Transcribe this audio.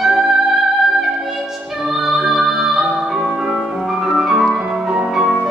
Ничья.